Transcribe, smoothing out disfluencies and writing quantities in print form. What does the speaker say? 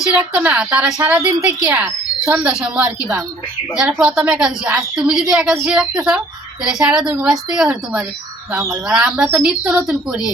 রাখতো না, তারা সারাদিন থেকে সন্ধ্যার সময় আর কি ভাঙবো। যারা প্রথম একাদশী, আজ তুমি যদি একাদশী রাখতে চাও তাহলে সারাদিন উপবাস থেকে তোমার মঙ্গলবার। আমরা তো নিত্য নতুন করি।